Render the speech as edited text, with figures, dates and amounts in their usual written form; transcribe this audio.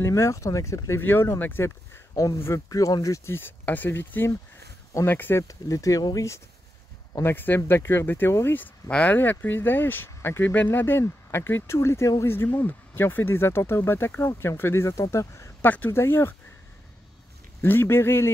Les meurtres, on accepte les viols, on accepte, on ne veut plus rendre justice à ses victimes, on accepte les terroristes, on accepte d'accueillir des terroristes. Bah allez, accueillez Daesh, accueillez Ben Laden, accueillez tous les terroristes du monde qui ont fait des attentats au Bataclan, qui ont fait des attentats partout ailleurs. Libérez les